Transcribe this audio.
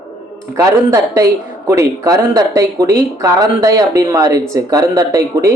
கருந்தட்டை குடி, கருந்தட்டை குடி கரந்தை அப்படின்னு மாறிடுச்சு. கருந்தட்டை குடி.